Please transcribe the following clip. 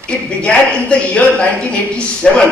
It began in the year 1987.